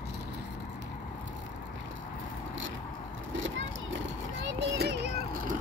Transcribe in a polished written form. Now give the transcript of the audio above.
Daddy, I need your.